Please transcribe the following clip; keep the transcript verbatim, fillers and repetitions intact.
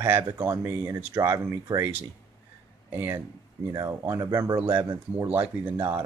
Havoc on me, and it's driving me crazy. And, you know, on November eleventh, more likely than not,